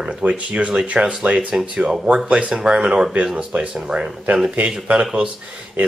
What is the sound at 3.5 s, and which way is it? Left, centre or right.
Speech, right.